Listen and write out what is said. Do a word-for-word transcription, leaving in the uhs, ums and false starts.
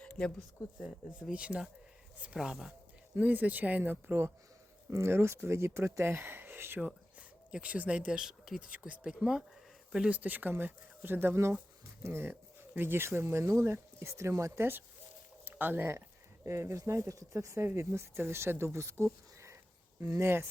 Для бузку це звична справа. Ну і, звичайно, про розповіді про те, що якщо знайдеш квіточку з п'ятьма пелюсточками, вже давно відійшли в минуле, і з трьома теж. Але ви ж знаєте, що це все відноситься лише до бузку, не.